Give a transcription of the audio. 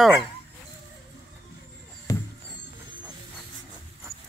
Go.